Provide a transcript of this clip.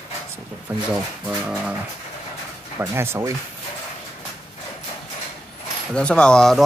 Sử dụng phanh dầu và bánh 26 inch. Bây giờ sẽ vào đo.